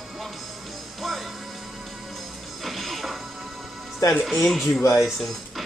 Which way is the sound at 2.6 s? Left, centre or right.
Centre.